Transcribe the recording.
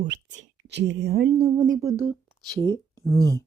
Чи реально вони будуть, чи ні.